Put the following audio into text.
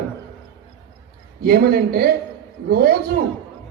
ఏమనంటే రోజు.